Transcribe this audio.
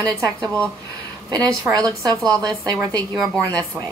Undetectable finish for a look so flawless they will think you were born this way.